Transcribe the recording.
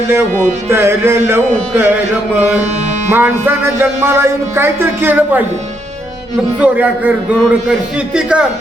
होतर लवकर मर. माणसानं जन्माला येऊन काहीतरी केलं पाहिजे. मग चोऱ्या कर, दरोड कर, शेती कर.